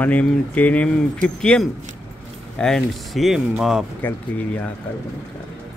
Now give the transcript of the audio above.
1M, 10M, 50M and CM of Calcarea carbonica.